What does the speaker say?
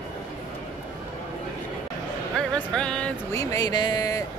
All right, Rez friends, we made it.